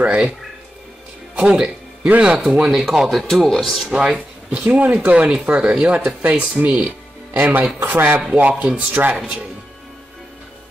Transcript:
Ray. Hold it. You're not the one they call the duelist, right? If you want to go any further, you'll have to face me and my crab walking strategy.